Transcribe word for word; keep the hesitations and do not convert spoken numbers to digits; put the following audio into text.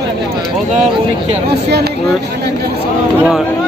Bozor o'n ikki yarim.